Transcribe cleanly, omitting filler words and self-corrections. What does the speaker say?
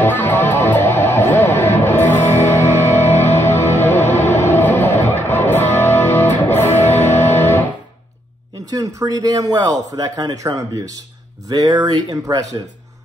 In tune pretty damn well for that kind of trem abuse. Very impressive.